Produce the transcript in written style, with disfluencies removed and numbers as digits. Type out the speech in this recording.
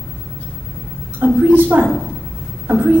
I'm pretty smart. I'm pretty